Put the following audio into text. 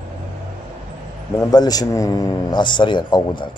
بدنا نبلش على السريع نعودها.